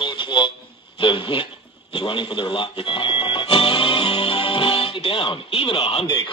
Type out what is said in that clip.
Is running for their life. Down, even a Hyundai.